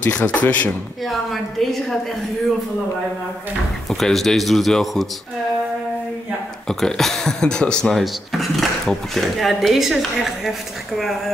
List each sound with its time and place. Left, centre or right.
0.0 s speech: left
1.0 s speech: centre
4.0 s speech: centre
6.7 s speech: centre
7.9 s speech: centre